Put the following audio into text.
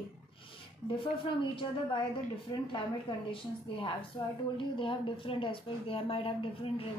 Differ from each other by the different climate conditions they have. So I told you they have different aspects, they might have different.